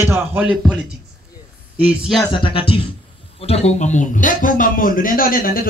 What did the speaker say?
Ĩtawa holy politics. Ĩ, siasa takatifu. Ũtakũuma mũndũ. Ndekũuma mũndũ, nenda ũnena ndeto.